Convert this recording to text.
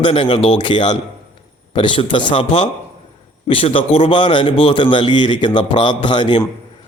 നിബന്ധനകൾ നോക്കിയാൽ പരിശുദ്ധ സഭ വിശുദ്ധ കുർബാന അനുഭവത്തിൽ നൽകിയിരിക്കുന്ന പ്രാധാന്യം.